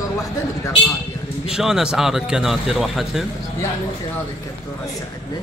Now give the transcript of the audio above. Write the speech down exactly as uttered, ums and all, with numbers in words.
واحدة نقدر عادي يعني. شلون أسعار الكناتير وحدهن؟ يعني مثل هذا الكنتور هسه عندنا.